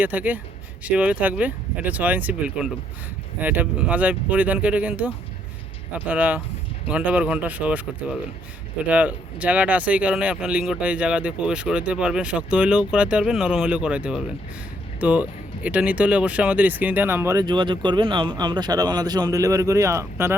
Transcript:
থাকে সেভাবে থাকবে। এটা 6 ইঞ্চি বেল্ট কন্ডম। এটা মাজায় পরিধান করে কিন্তু আপনারা ঘন্টা পর ঘন্টা সহবাস করতে পারবেন। তো এটা জায়গাটা আছে এই কারণে আপনার লিঙ্গটা এই জায়গা দিয়ে প্রবেশ করাতে পারবেন। শক্ত হলেও করাতে পারবেন, নরম হলেও করাতে পারবেন। তো এটা নিতে হলে অবশ্যই আমাদের স্ক্রিনে দেওয়া নাম্বারে যোগাযোগ করবেন। আমরা সারা বাংলাদেশে হোম ডেলিভারি করি। আপনারা।